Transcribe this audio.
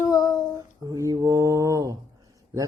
โว อีโว และ